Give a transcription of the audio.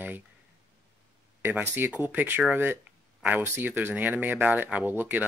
If I see a cool picture of it, I will see if there's an anime about it. I will look it up.